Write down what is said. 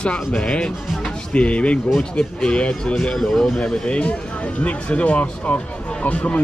Sat there, steering, going to the pier, to the little home and everything. Nick said, oh, I'll come and